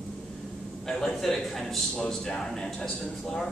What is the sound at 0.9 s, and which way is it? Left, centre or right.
A man's voice, centre.